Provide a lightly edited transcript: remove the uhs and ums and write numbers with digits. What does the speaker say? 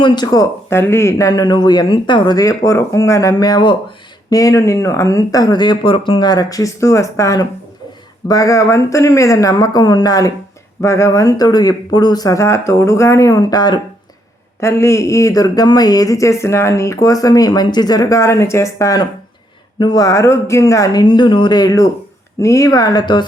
ఉంచుకో తల్లి. నన్ను నువ్వు ఎంత హృదయపూర్వకంగా నమ్మావో నేను నిన్ను అంత హృదయపూర్వకంగా రక్షిస్తూ వస్తాను. భగవంతుని మీద నమ్మకం ఉండాలి. భగవంతుడు ఎప్పుడూ సదా తోడుగానే ఉంటారు. తల్లి, ఈ దుర్గమ్మ ఏది చేసినా నీకోసమే మంచి జరగాలని చేస్తాను. నువ్వు ఆరోగ్యంగా నిండు నూరేళ్ళు నీ వాళ్ళతో.